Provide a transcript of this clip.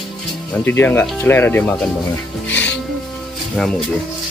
Nanti dia nggak selera dia makan, Bang. Ngamuk dia.